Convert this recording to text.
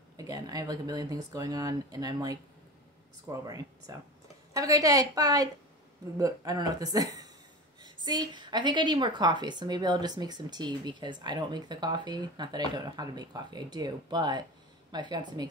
Again, I have like a million things going on and I'm like squirrel brain. So have a great day. Bye. I don't know what this is. See, I think I need more coffee, so maybe I'll just make some tea because I don't make the coffee. Not that I don't know how to make coffee. I do, but my fiance makes